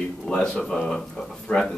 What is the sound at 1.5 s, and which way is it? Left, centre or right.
Speech, centre.